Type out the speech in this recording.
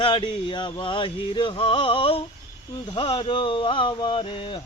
ছাড়িয়া বাহির হও, ধরো আমারে।